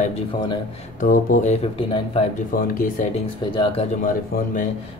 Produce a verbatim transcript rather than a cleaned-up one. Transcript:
Five G phone है। तो Oppo A fifty nine five G phone की settings पे जाकर जो हमारे फ़ोन में।